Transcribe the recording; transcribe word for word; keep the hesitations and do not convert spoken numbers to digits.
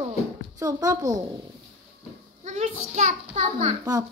そう、 Purple。パパ。